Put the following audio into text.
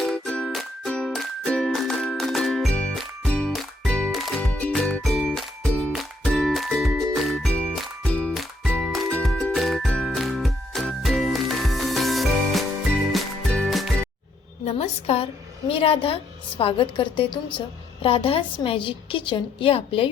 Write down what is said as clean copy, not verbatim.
नमस्कार, मी राधा स्वागत करते तुमचं राधा's मॅजिक किचन या आपल्या.